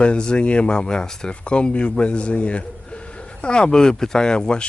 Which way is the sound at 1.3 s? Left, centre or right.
Left.